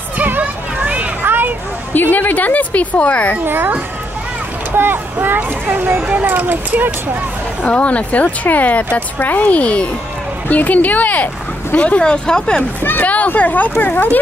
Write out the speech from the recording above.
You've never done this before. No, but last time I did it on a field trip. Oh, on a field trip. That's right. You can do it. Go, Charles, help him. Go. Help her, help her, help her.